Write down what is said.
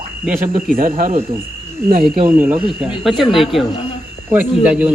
બે શબ્દો કીધા જ સારું હતું. ના, એ કેવું મેલો પૈસા. પછી નહીં કેવું. કોઈ કીધા જેવું.